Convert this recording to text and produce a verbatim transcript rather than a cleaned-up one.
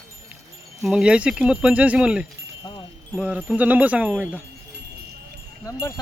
मग यायची किंमत पंच्याऐंशी म्हणले. हो. बरं, तुमचा नंबर सांगा मग एकदा. नंबर.